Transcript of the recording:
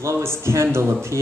Lois Kendall, a